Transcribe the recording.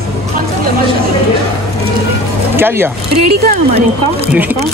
क्या लिया? रेडी का हमारी?